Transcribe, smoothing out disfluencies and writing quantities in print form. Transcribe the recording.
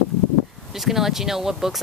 I'm just gonna let you know what books